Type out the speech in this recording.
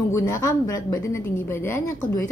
Menggunakan berat badan dan tinggi badan. Yang kedua itu